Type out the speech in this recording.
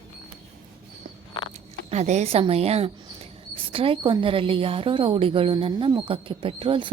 ಅದೇ ಸಮಯ ಸ್ಟ್ರೈಕ್ ಒಂದರಲ್ಲಿ ಯಾರೋ ರೌಡಿಗಳು ನನ್ನ ಮುಖಕ್ಕೆ ಪೆಟ್ರೋಲ್.